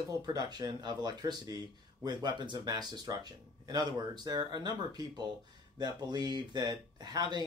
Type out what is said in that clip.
Civil production of electricity with weapons of mass destruction. In other words, there are a number of people that believe that having